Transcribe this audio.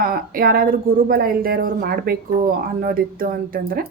ಯಾರಾದರೂ ಗುರುಬಲ ಇಲ್ಲದೆ ಇರೋರು ಮಾಡಬೇಕು ಅನ್ನೋದಿತ್ತು ಅಂತಂದರೆ.